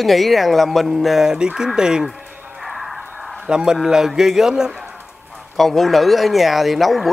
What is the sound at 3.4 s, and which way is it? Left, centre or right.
A man's voice, centre.